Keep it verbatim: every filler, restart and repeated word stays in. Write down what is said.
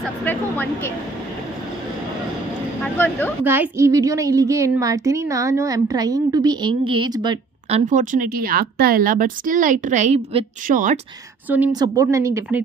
Subscribe for one K ಅದೊಂದು. Guys, ಈ ವಿಡಿಯೋನ ಇಲ್ಲಿಗೆ ಎಂಡ್ ಮಾಡ್ತೀನಿ ನಾನು. I am trying to be engage, but unfortunately ಆಗ್ತಾ ಇಲ್ಲ, but still I try with shorts. So ನಿಮ್ಮ ಸಪೋರ್ಟ್ ನನಗೆ ಡೆಫಿನೆಟ್ಲಿ.